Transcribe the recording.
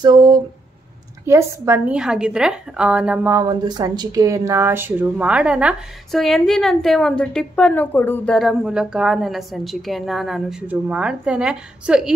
So S, ಬನ್ನಿ ಹಾಗಿದ್ರೆ ನಮ್ಮ ಒಂದು ಸಂಚಿಕೆಯನ್ನು ಶುರು ಮಾಡೋಣ. ಸೊ ಎಂದಿನಂತೆ ಒಂದು ಟಿಪ್ಪನ್ನು ಕೊಡುವುದರ ಮೂಲಕ ನನ್ನ ಸಂಚಿಕೆಯನ್ನು ನಾನು ಶುರು ಮಾಡ್ತೇನೆ. ಸೊ